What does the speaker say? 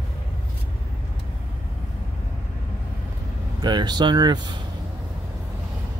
Got your sunroof.